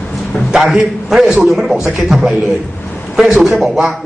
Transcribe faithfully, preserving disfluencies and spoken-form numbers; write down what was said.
การที่พระเยซูยังไม่ได้บอกศักเคียสทำอะไรเลย พระเยซูแค่บอกว่า